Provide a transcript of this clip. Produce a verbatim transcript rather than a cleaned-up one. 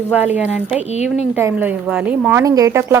ఇవ్వాలి అని అంటే ఈవినింగ్ టైంలో ఇవ్వాలి. Morning eight ఓ clock.